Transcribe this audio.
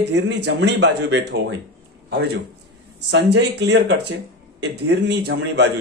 ધીરની જમણી બાજુ બેઠો હોય. હવે જો, સંજય ક્લિયર કટ છે, એ ધીરની જમણી બાજુ.